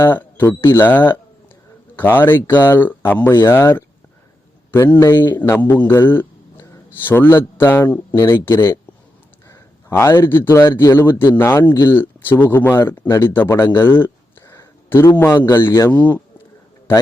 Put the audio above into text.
தொட்டிலா, காரைக்கால் அம்மையார், பெண்ணை நம்புங்கள், சொல்லத்தான் நினைக்கிறேன். 1974இல் சிவகுமார் நடித்த படங்கள் திருமாங்கல்யம்.